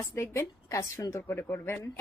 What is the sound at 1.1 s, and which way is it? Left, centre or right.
Speech, left.